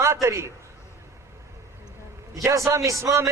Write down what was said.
Матері. Я замість мами.